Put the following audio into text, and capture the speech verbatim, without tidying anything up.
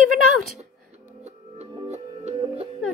Even out! No.